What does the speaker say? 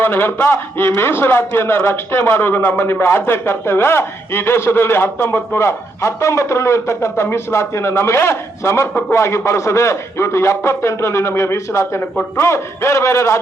ಹೇಳ್ತಾ, ಈ ಮೀಸಲಾತಿಯನ್ನ ರಕ್ಷಣೆ ಮಾಡುವುದು ನಮ್ಮ ನಿಮ್ಮ ಆದ್ಯ ಕರ್ತವ್ಯ. ಈ ದೇಶದಲ್ಲಿ 1919ರಲ್ಲಿ ಇರ್ತಕ್ಕಂಥ ಮೀಸಲಾತಿಯನ್ನು ನಮಗೆ ಸಮರ್ಪಕವಾಗಿ ಬಳಸದೆ ಇವತ್ತು 78ರಲ್ಲಿ ನಮಗೆ ಮೀಸಲಾತಿಯನ್ನು ಕೊಟ್ಟರು. ಬೇರೆ ಬೇರೆ ರಾಜ್ಯ.